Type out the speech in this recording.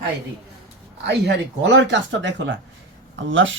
হায় রে, আই হায় রে, গলার কাজটা দেখো না, আল্লাহ।